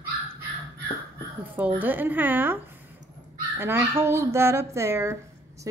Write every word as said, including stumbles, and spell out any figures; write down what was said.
You fold it in half, and I hold that up there so